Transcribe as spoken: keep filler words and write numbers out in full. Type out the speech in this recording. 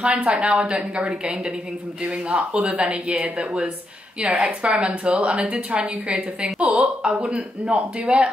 Hindsight now, I don't think I really gained anything from doing that other than a year that was, you know, experimental, and I did try new creative things, but I wouldn't not do it.